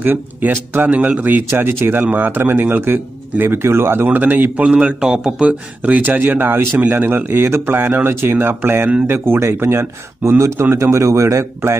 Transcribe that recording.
Extra നിങ്ങൾ recharge ചെയ്താൽ മാത്രമേ നിങ്ങൾക്ക് ലഭിക്കുകയുള്ളൂ. അതുകൊണ്ട് തന്നെ ഇപ്പോൾ നിങ്ങൾ ടോപ്പപ്പ് റീചാർജ് ചെയ്യേണ്ട ആവശ്യമില്ല. നിങ്ങൾ ഏത് പ്ലാനാണോ ചെയ്യുന്നത് ആ പ്ലാനിന്റെ കൂടെ ഇപ്പം ഞാൻ 399 രൂപയുടെ പ്ലാൻ.